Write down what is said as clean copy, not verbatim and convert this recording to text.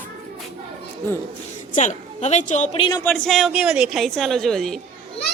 ચાલો, હવે ચોપડીનો પડછાયો કેવો દેખાય? ચાલો જોઈએ.